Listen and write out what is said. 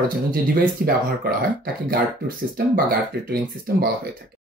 জন্য যে ডিভাইসটি ব্যবহার করা হয় তাকে গার্ড টুর সিস্টেম বা guard টেথরিং system বলা হয়ে থাকে।